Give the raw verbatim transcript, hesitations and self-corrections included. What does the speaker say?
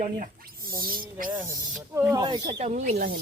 ยวนี่นะ บ่มีแล้วเห็นเบิด โอ้ยเขาเจ้ามีนแล้วเห็น.